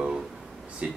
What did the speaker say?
Sit.